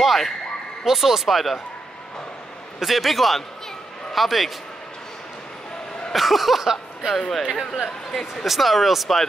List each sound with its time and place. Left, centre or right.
0.0 s basketball bounce: centre
0.8 s speech: centre
2.8 s speech: centre
6.1 s speech: centre
7.2 s speech: centre